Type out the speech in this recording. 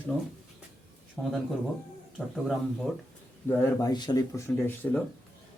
প্রশ্ন সমাধান করব। চট্টগ্রাম বোর্ড 2022 সালে এই প্রশ্নটি এসেছিল।